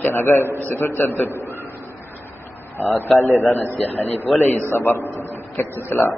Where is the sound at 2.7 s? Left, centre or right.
Left.